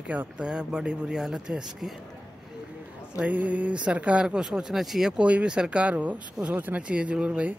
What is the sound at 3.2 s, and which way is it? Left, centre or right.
Speech, centre.